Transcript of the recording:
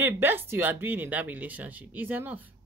The best you are doing in that relationship is enough.